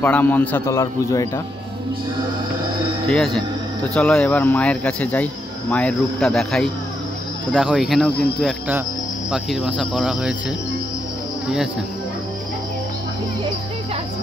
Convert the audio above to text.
পাড়া মনসাতলার পুজো এটা, ঠিক আছে। তো চলো এবার মায়ের কাছে যাই, মায়ের রূপটা দেখাই। তো দেখো এখানেও কিন্তু একটা পাখির বাসা করা হয়েছে, ঠিক আছে।